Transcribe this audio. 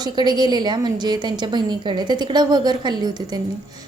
मावशीकडे गेलेल्या, म्हणजे त्यांच्या बहिणीकडे, तर तिकडं वगर खाल्ली होती त्यांनी.